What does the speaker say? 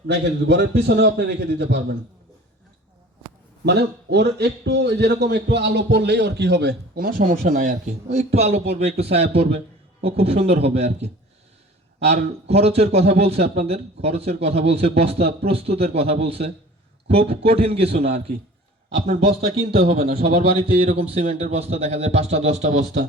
রেখে দিতে, ঘরের পিছনেও আপনি রেখে দিতে পারবেন। মানে ওর একটু যেরকম একটু আলো পড়লেই ওর কি হবে, কোনো সমস্যা নাই আর কি। ও একটু আলো পড়বে, একটু ছায়া পড়বে, ও খুব সুন্দর হবে আর কি। আর খরচের কথা বলছে আপনাদের, খরচের কথা বলছে, বস্তা প্রস্তুতের কথা বলছে, খুব কঠিন কিছু না আর কি। আপনার বস্তা কিনতে হবে না, সবার বাড়িতে এরকম সিমেন্টের বস্তা দেখা যায় 5টা 10টা বস্তা।